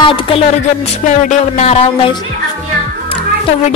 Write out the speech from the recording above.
आजकल ओरिजिन्स पे वीडियो बना रहा हूँ गाइस, तो वीडियो।